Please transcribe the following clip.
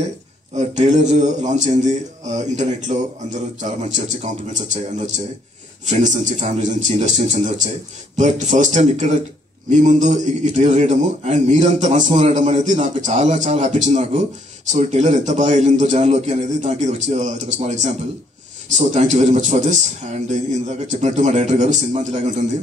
Trailer launch అయింది ఇంటర్నెట్లో, అందరూ చాలా మంచి వచ్చి కాంప్లిమెంట్స్ వచ్చాయి, అన్నీ వచ్చాయి, ఫ్రెండ్స్ నుంచి, ఫ్యామిలీ నుంచి, ఇండస్ట్రీ నుంచి అందరూ వచ్చాయి. But first time ఇక్కడ మీ ముందు ఈ ట్రైలర్ వేయడము అండ్ మీరంతా మనసు రావడం అనేది నాకు చాలా చాలా హ్యాపీ ఇచ్చింది నాకు. సో ఈ ట్రైలర్ ఎంత బాగా వెళ్ళిందో జనాల్లోకి అనేది నాకు ఇది వచ్చి ఒక small example. So thank you very much for this. And ఇందాక చెప్పినట్టు మా డైరెక్టర్ గారు సినిమా ఇలాగే ఉంటుంది.